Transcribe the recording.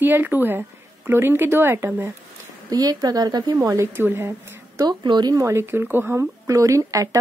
Cl2 है, chlorine के दो एटम है, तो ये एक प्रकार का भी मॉलिक्यूल है। तो क्लोरीन मॉलिक्यूल को हम क्लोरीन एटम।